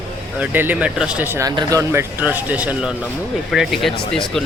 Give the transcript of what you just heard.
Delhi metro station, underground metro స్టేషన్లో ఉన్నాము. ఇప్పుడే టికెట్స్ తీసుకున్నాము.